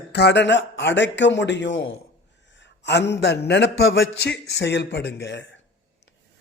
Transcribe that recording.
கடனை அடைக்க முடியும். அந்த நினப்பை வச்சு செயல்படுங்க.